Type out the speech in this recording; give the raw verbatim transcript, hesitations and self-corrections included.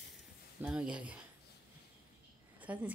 Now we gotta go. Something's